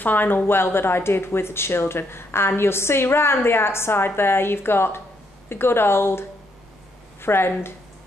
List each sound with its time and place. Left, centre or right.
0.0 s speech: left